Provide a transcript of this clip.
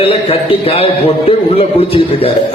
கட்டி காய போட்டு உள்ள குளிச்சுக்கிட்டு இருக்காரு.